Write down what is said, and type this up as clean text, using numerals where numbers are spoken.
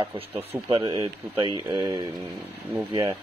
Jakoś to super tutaj mówię.